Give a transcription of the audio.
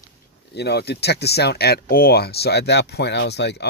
you know, detect the sound at all. So at that point, I was like,